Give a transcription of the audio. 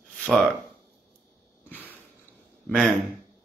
Fuck. Man.